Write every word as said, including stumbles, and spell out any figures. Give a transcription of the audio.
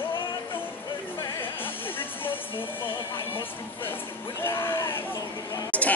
I don't play fair. It's much more fun, I must confess, when lives on the line.